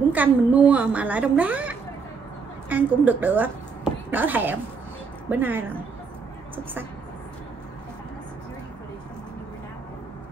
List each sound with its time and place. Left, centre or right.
0.1 s a woman's voice: centre